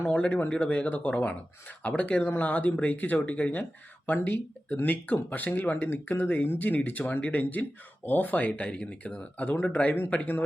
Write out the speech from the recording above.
Already വണ്ടിയുടെ വേഗത കുറവാണ്. അവിടെ കയറി നമ്മൾ ആദ്യം ബ്രേക്ക് ചവിട്ടി കഴിഞ്ഞാൽ വണ്ടി നിൽക്കും. പക്ഷേങ്കിൽ വണ്ടി നിൽക്കുന്നത് എൻജിൻ ഇടിച്ച് വണ്ടിയുടെ എൻജിൻ ഓഫായിട്ടായിരിക്കും നിൽക്കുന്നത്. അതുകൊണ്ട് ഡ്രൈവിംഗ് പഠിക്കുന്നവർ.